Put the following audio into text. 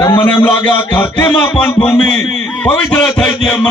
મને એમ લાગે આ ધરતીમાં પણ ભૂમિ પવિત્ર થઈ ગઈ.